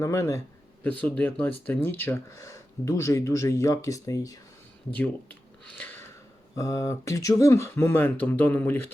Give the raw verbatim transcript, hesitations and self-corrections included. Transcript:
На мене, п'ятсот дев'ятнадцята Ніча дуже і дуже якісний діод. Ключовим моментом в даному ліхтарику